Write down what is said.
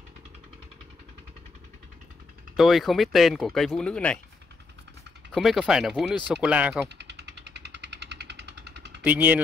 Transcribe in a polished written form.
Tôi không biết tên của cây vũ nữ này. Không biết có phải là vũ nữ sô-cô-la không? Tuy nhiên.